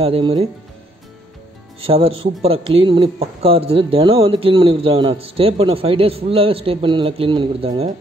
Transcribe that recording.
அதே மாதிரி ஷவர் சூப்பராக க்ளீன் பண்ணி பக்கா இருந்தது. தினம் வந்து க்ளீன் பண்ணி கொடுத்தாங்க. நான் ஸ்டே பண்ண 5 டேஸ் ஃபுல்லாகவே ஸ்டே பண்ணி நல்லா க்ளீன் பண்ணி கொடுத்தாங்க.